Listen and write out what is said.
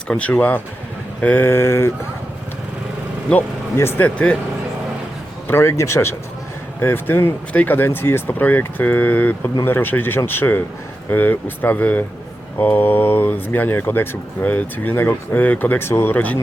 Skończyła. No, niestety projekt nie przeszedł. W tej kadencji jest to projekt pod numerem 63 ustawy o zmianie kodeksu cywilnego, kodeksu rodzinnego.